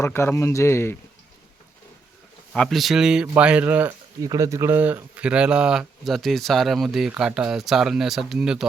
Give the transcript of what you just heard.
प्रकार म्हणजे आपली शेळी बाहेर इकडं तिकडं फिरायला जाते, चाऱ्यामध्ये काटा चारण्यासाठी नेतो.